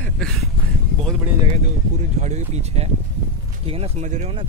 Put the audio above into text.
बहुत बढ़िया जगह है, तो पूरे झाड़ियों के पीछे है, ठीक है ना, समझ रहे हो ना।